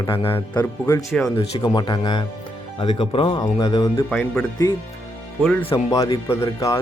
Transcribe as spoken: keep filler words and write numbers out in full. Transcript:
மாட்டாங்க, தற்புகழ்ச்சியாக வந்து வச்சுக்க மாட்டாங்க. அதுக்கப்புறம் அவங்க அதை வந்து பயன்படுத்தி பொருள் சம்பாதிப்பதற்காக.